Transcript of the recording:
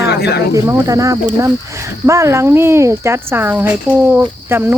ที่มาโมทนาบุญนำบ้านหลังนี้จัดสร้างให้ผู้จำน